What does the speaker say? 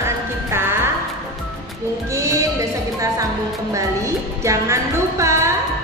Kita. Mungkin besok kita sambung kembali. Jangan lupa.